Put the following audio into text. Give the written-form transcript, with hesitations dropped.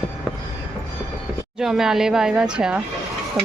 જો અમે આ લેવા આવ્યા છે આ.